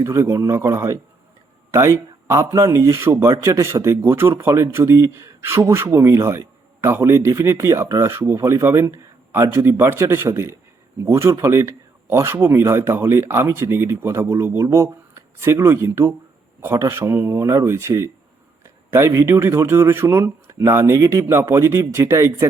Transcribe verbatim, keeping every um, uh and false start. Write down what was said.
ধরে গণনা করা হয়। তাই আপনার নিজস্ব বার্থ চার্টের সাথে গোচর ফলের যদি শুভ শুভ মিল হয়, তাহলে ডেফিনেটলি আপনারা শুভ ফলই পাবেন। আর যদি বার্থ চার্টের সাথে গোচর ফলের অশুভ মিল হয়, তাহলে আমি যে নেগেটিভ কথা বলবো বলবো সেগুলোই কিন্তু ঘটার সম্ভাবনা রয়েছে। তাই ভিডিওটি ধৈর্য ধরে শুনুন, না নেগেটিভ না পজিটিভ, যেটা এক্স্যাক্ট।